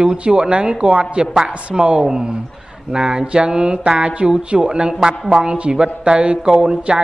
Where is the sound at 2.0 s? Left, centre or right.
Centre.